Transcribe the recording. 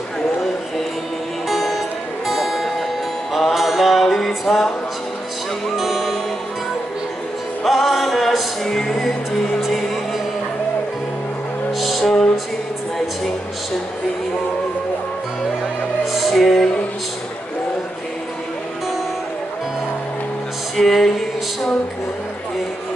歌给你，把那绿草青青，把那细雨滴滴，收集在琴声里，写一首歌给你，写一首歌给你。